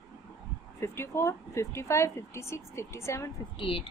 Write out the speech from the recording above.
54, 55, 56, 57, 58.